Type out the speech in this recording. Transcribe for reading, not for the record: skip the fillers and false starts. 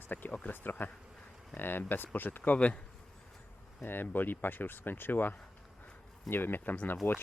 Jest taki okres trochę bezpożytkowy, bo lipa się już skończyła. Nie wiem, jak tam z nawłocią.